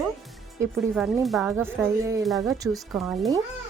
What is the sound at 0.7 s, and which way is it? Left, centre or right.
A woman's voice, centre.